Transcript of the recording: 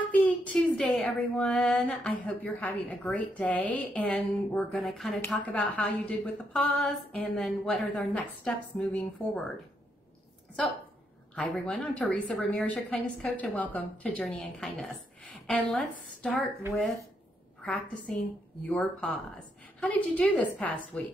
Happy Tuesday, everyone. I hope you're having a great day, and we're going to kind of talk about how you did with the pause and then what are our next steps moving forward. So, hi everyone, I'm Teresa Ramirez, your kindness coach, and welcome to Journey in Kindness. And let's start with practicing your pause. How did you do this past week?